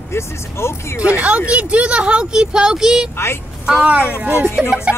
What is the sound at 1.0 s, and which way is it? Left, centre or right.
Speech, right.